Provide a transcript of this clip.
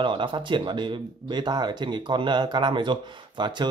Đỏ đã phát triển và beta ở trên cái con Kalam này rồi và chơi.